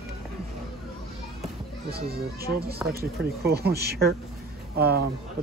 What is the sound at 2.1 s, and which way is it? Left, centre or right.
Speech, right.